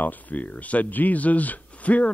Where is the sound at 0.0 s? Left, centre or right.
Left.